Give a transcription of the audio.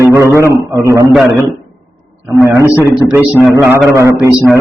இவ்வளவு தூரம் அவர்கள் வந்தார்கள், நம்மை அனுசரித்து பேசினார்கள், ஆதரவாக பேசினார்கள்.